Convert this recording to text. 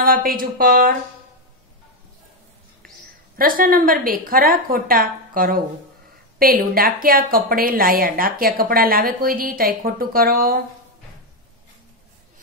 નવા પેજ ઉપર. પ્રશ્ન નંબર 2, ખરા ખોટા કરો. પેલું, ડાક્યા કપડે લાયા. ડાક્યા કપડા લાવે કોઈ દી? તો એ ખોટું કરો.